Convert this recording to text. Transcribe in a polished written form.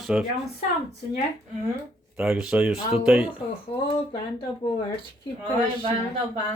Ja sam, co nie? Także już tutaj. Ho, ho, będą bułeczki Oj, pyszne. będą.